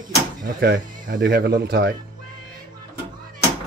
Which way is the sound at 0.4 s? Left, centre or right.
Right.